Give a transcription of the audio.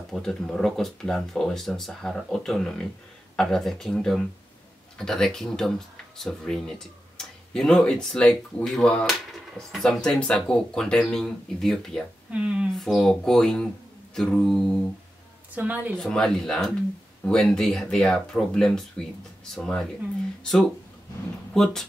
Supported Morocco's plan for Western Sahara autonomy under the kingdom's sovereignty. It's like we were sometimes ago condemning Ethiopia for going through Somaliland. Somaliland when there are problems with Somalia. So what